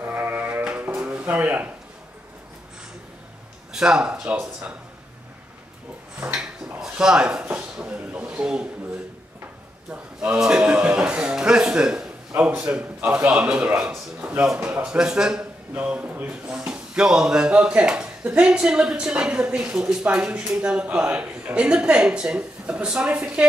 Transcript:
Marianne. Sam. Charles X. Clive. Paul. Preston. Alderson. I've got another answer now. No. Preston? No, please. Go on then. Okay. The painting Liberty Leading the People is by Eugene Delacroix. In the painting, a personification